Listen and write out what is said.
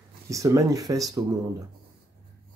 Qui se manifeste au monde.